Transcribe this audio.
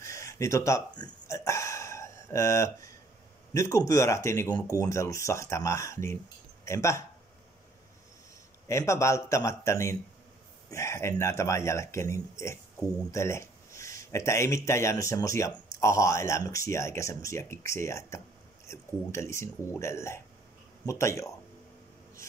Niin nyt kun pyörähti niin kun kuuntelussa tämä, niin enpä välttämättä niin enää tämän jälkeen niin kuuntele. Että ei mitään jäänyt semmosia aha-elämyksiä eikä semmosia kiksejä, että kuuntelisin uudelleen. Mutta joo.